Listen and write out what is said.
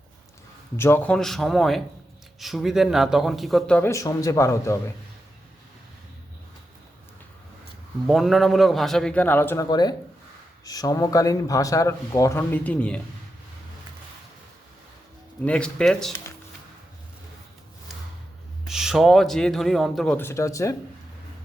যখন সময় সুবিধের না তখন কি করতে হবে? সমঝে পার হতে হবে। বর্ণনামূলক ভাষাবিজ্ঞান আলোচনা করে সমকালীন ভাষার গঠনরীতি নিয়ে। Next page. স যে ধ্বনির অন্তর্গত সেটা হচ্ছে